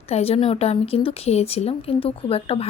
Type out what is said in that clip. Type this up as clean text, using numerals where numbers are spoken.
তাই জন্য ওটা আমি কিন্তু খেয়েছিলাম, কিন্তু খুব একটা ভালো।